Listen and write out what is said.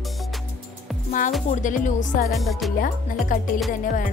മാവ് കൂടുതൽ ലൂസാകാൻ പറ്റില്ല, നല്ല കട്ടിയിൽ തന്നെ വേണം.